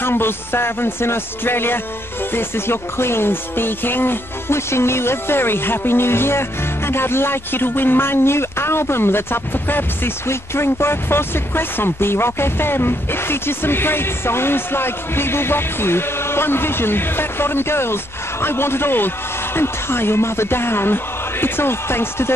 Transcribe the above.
Humble servants in Australia, this is your Queen speaking, wishing you a very happy new year, and I'd like you to win my new album that's up for grabs this week during Workforce Requests on B-Rock FM. It features some great songs like We Will Rock You, One Vision, Fat Bottom Girls, I Want It All, and Tie Your Mother Down. It's all thanks to the